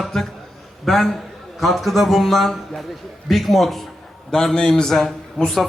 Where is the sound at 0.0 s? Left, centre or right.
Centre.